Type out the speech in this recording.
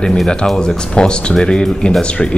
That I was exposed to the real industry.